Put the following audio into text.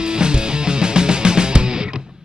(no speech)